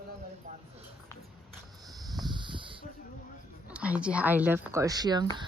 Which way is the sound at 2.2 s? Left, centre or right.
Centre.